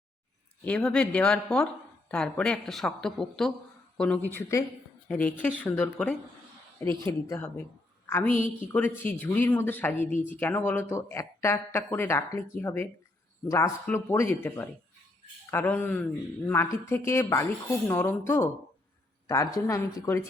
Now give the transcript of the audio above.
এভাবে দেওয়ার পর তারপরে একটা শক্তপোক্ত কোনো কিছুতে রেখে সুন্দর করে রেখে দিতে হবে। আমি কি করেছি, ঝুড়ির মধ্যে সাজিয়ে দিয়েছি। কেন বলো তো, একটা একটা করে রাখলে কি হবে, গ্লাসগুলো পড়ে যেতে পারে, কারণ মাটির থেকে বালি খুব নরম তো, তার জন্য আমি কি করেছি।